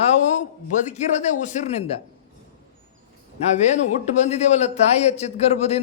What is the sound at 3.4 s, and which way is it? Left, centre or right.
Speech, left.